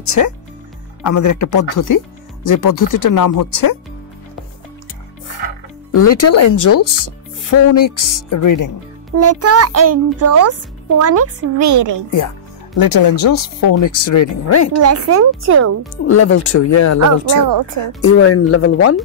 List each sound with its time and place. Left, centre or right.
0.0 s speech: left
5.9 s speech: left
9.1 s a child's voice: right
12.7 s speech: left
14.8 s a child's voice: right
16.1 s speech: left
17.3 s speech: right
18.0 s speech: left